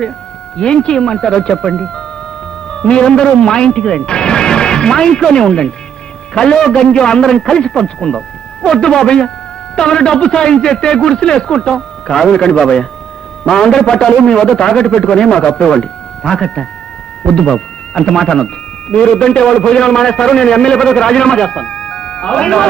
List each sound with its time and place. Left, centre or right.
0.5 s a man's voice: left